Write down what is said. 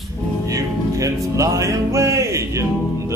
You can fly away in the